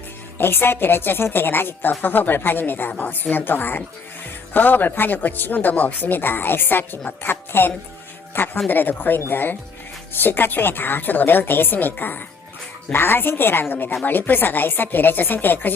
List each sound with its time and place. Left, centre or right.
0.3 s a woman's voice: left